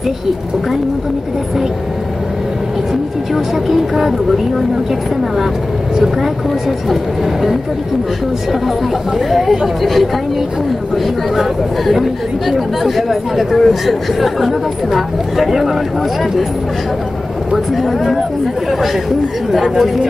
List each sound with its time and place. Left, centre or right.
3.3 s speech: centre
9.3 s speech: centre
11.3 s speech: centre